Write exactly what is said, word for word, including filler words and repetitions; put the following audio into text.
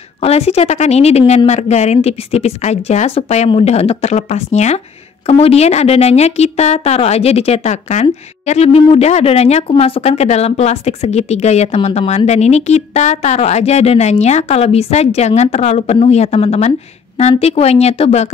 Olesi cetakan ini dengan margarin tipis-tipis aja supaya mudah untuk terlepasnya. Kemudian adonannya kita taruh aja di cetakan. Biar lebih mudah adonannya aku masukkan ke dalam plastik segitiga ya teman-teman. Dan ini kita taruh aja adonannya, kalau bisa jangan terlalu penuh ya teman-teman. Nanti kuenya tuh bakal